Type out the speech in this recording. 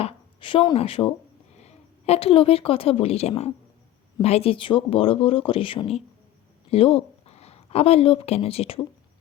Show না show, একটা লোভের কথা বলি রে মা। ভাইজি চোখ বড় বড় করে শোনে। লোভ? আবার লোভ কেন জেঠু?